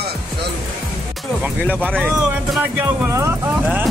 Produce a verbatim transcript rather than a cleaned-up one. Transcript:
Pang kilo pare. Oh, ito na gyud. Ha?